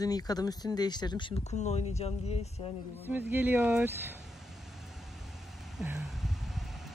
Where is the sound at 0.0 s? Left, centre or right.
Centre.